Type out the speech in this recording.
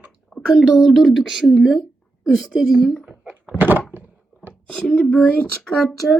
Bakın doldurduk şöyle. Göstereyim. Şimdi böyle çıkartacağız.